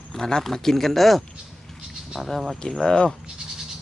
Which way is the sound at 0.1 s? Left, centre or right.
Centre.